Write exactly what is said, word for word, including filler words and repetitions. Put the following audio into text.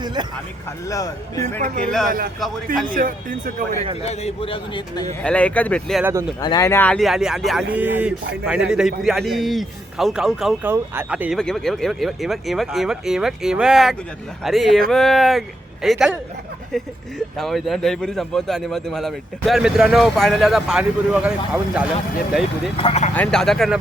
आम्ही खाल्लं, पेमेंट केलं, सुकापुरी खाल्ली. तीनशे तीन सुकापुरी खाल्ल्या. पण याची काय दहीपुरी अजून येत नाही. याला एकच भेटली, याला दोन दोन. नाही नाही, आली आली आली आली, फायनली दहीपुरी आली. खाऊ खाऊ खाऊ खाऊ. आ- आता हे बघ, हे बघ, हे बघ, हे बघ, हे बघ, हे बघ, हे बघ, हे बघ, हे बघ, अरे हे बघ, ए चल. त्यामुळे मित्रांनो, दहीपुरी संपवतो आणि मग तुम्हाला भेटतो. तर मित्रांनो, फायनली आता पाणीपुरी वगैरे खाऊन झालं, म्हणजे दहीपुरी आणि दादाकडनं.